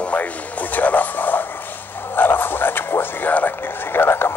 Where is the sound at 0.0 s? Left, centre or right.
Left.